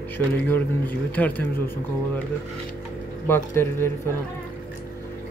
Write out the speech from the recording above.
Şöyle gördüğünüz gibi tertemiz olsun kovalarda. Bakterileri falan.